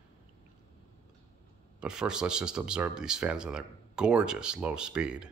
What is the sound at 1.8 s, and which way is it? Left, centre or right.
Speech, centre.